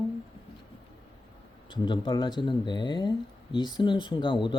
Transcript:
점점 빨라지는데 이 쓰는 순간 5.